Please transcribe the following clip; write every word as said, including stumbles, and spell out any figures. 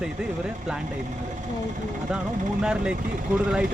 ചെയ്ത് ഇവർ പ്ലാൻ ചെയ്യുന്നത്. അതാണ് മൂന്നാറിലേക്ക് കൂടുതലായിട്ട്.